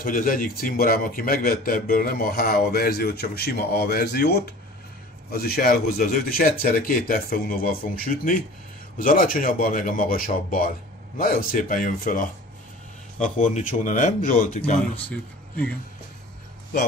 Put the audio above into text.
Hogy az egyik cimborám, aki megvette ebből nem a HA verziót, csak a sima A verziót, az is elhozza az őt, és egyszerre két F1-val fogunk sütni, az alacsonyabbal meg a magasabbal. Nagyon szépen jön föl a cornicione, nem, Zsoltikám? Nagyon szép, igen. Na,